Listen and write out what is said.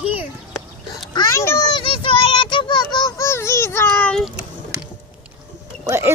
Here. I'm the loser, so I have to put both of these on. What?